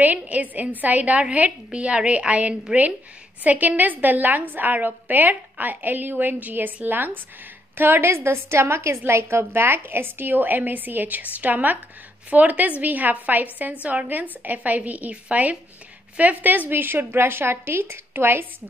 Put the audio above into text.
Brain is inside our head, BRAIN, brain. Second is the lungs are a pair, LUNGS, lungs. Third is the stomach is like a bag, STOMACH, stomach. Fourth is we have 5 sense organs, FIVE, 5. Fifth is we should brush our teeth twice.